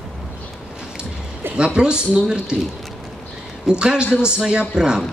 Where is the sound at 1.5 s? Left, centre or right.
Right.